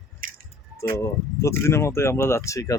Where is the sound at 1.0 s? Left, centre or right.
Left.